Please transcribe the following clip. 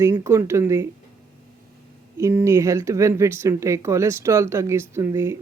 Zinc ఉంటుంది. ఇన్ని health benefits ఉంటాయి. కొలెస్ట్రాల్ తగ్గిస్తుంది.